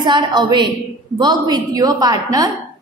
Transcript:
Are away. Work with your partner.